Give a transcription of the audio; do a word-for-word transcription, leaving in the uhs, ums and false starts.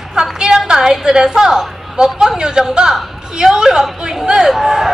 박기량과 아이들에서 먹방 요정과 귀여움을 맡고 있는.